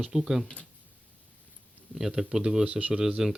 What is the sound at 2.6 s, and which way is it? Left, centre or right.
Speech, right.